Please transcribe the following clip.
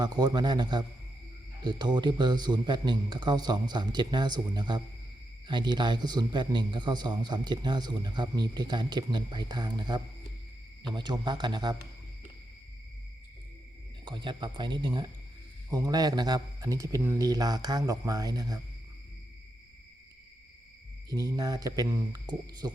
โค้ดมาได้นะครับ หรือโทรที่เบอร์ 0819923750 นะครับ ID Line ก็ 0819923750 นะครับ มีบริการเก็บเงินปลายทางนะครับ เดี๋ยวมาชมพระกันนะครับ ขออนุญาตปรับไฟนิดนึงฮะ องค์แรกนะครับ อันนี้จะเป็นลีลาข้างดอกไม้นะครับ ทีนี้น่าจะเป็นกุสุ